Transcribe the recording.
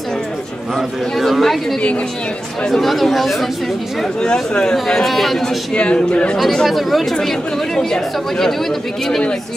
There's a magnet in here. There's another Hall sensor here. And it has a rotary encoder here. So what you do in the beginning is you